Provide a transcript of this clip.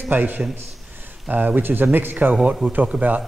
Patients, which is a mixed cohort we'll talk about.